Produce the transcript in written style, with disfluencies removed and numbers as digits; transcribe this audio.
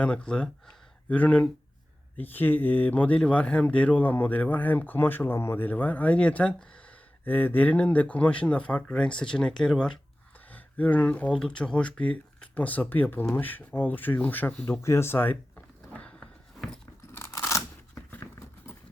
Dayanıklı. Ürünün iki modeli var. Hem deri olan modeli var, hem kumaş olan modeli var. Ayrıyeten derinin de kumaşın da farklı renk seçenekleri var. Ürünün oldukça hoş bir tutma sapı yapılmış. Oldukça yumuşak bir dokuya sahip.